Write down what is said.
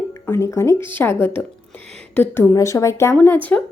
অনেক অনেক স্বাগত। তো তোমরা সবাই কেমন আছো?